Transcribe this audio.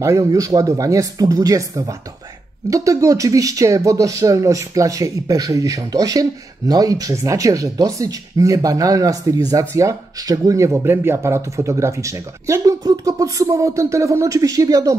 Mają już ładowanie 120-watowe. Do tego oczywiście wodoszczelność w klasie IP68, no i przyznacie, że dosyć niebanalna stylizacja, szczególnie w obrębie aparatu fotograficznego. Jakbym krótko podsumował ten telefon, oczywiście wiadomo,